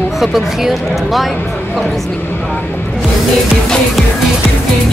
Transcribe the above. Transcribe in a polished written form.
Хыпын хир, лайк, кӑмӑлзми.